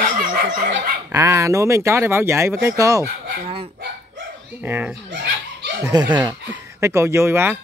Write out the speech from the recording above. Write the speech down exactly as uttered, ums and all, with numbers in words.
À, nuôi mấy con chó để bảo vệ và cái cô. Dạ. À. Thấy cô vui quá.